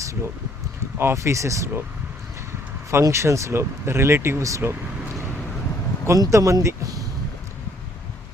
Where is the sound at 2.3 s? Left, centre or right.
Right.